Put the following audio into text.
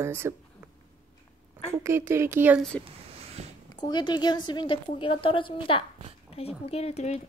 연습. 고개 들기 연습. 고개 들기 연습인데 고개가 떨어집니다. 다시 고개를